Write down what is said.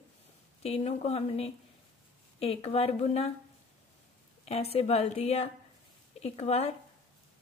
तीनों को हमने एक बार बुना, ऐसे बल दिया एक बार।